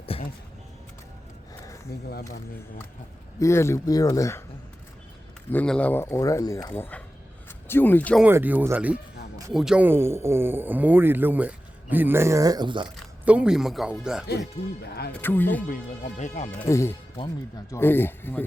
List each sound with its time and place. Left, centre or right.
0.0 s music: left
1.9 s speech: left
3.3 s speech: centre
5.5 s speech: centre
8.2 s speech: centre
13.0 s speech: centre
15.2 s speech: centre
15.7 s speech: left
16.6 s speech: centre